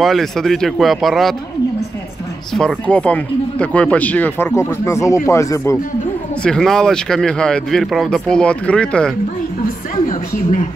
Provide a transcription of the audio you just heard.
Смотрите, какой аппарат с фаркопом. Такой почти как фаркоп, как на Залупазе был. Сигналочка мигает. Дверь, правда, полуоткрытая. Все необхідне.